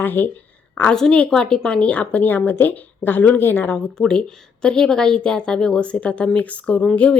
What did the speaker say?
आहे. अजून एक वाटी पाणी आपण यामध्ये घालून घेणार आहोत पुढे. तर हे बघा, इथे आता व्यवस्थित आता मिक्स करून घेऊया.